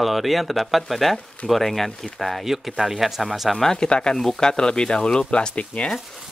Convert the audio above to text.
Kalori yang terdapat pada gorengan kita. Yuk kita lihat sama-sama. Kita akan buka terlebih dahulu plastiknya.